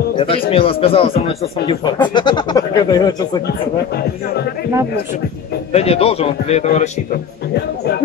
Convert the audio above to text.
Я так смело сказал, а сам начал сомневаться. Когда я начал садиться, да? На обложку. Да не, должен, он для этого рассчитан.